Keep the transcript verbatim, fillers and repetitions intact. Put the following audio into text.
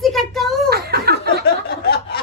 Si Kakao.